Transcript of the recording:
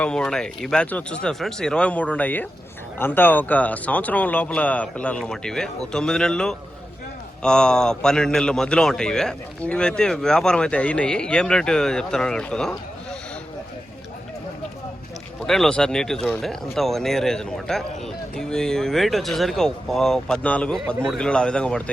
23 ఉన్నాయి. ఈ బ్యాచ్లో చూస్తే ఫ్రెండ్స్ 23 ఉన్నాయి. అంతా ఒక సంవత్సరం లోపల పిల్లలు అనమాట ఇవి. ఒక 9 నెలలు 12 నెలల మధ్యలో ఉంటాయి ఇవే. ఇవైతే వ్యాపారం అయితే అయినాయి. ఏం రేటు చెప్తారని కట్టుకుందాం. పొట్టేళ్ళు ఒకసారి నీట్గా చూడండి, అంతా 1 ఇయర్ ఏజ్ అనమాట. ఇవి వెయిట్ వచ్చేసరికి ఒక 14-13 కిలోలు ఆ విధంగా పడతాయి.